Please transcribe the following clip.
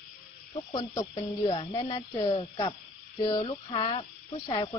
ทุกคนตกเป็นเหยื่อได้นัดเจอกับเจอลูกค้าผู้ชายคน